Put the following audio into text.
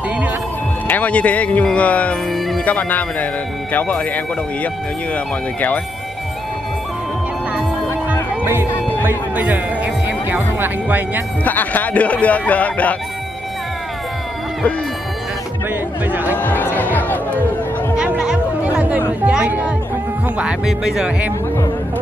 Tí nữa. Em mà như thế nhưng các bạn nam này kéo vợ thì em có đồng ý không? Nếu như là mọi người kéo ấy. Bây giờ em kéo xong là anh quay nhá. À, được. Bây giờ anh sẽ kéo. Em là em cũng chỉ là người nổi tiếng thôi. Không phải, bây giờ em.